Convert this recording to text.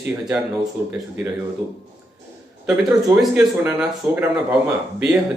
80,900 રૂપિયા સુધી રહ્યું હતું. તો મિત્રો, 24 કે સોનાના 100 ગ્રામના ભાવમાં બે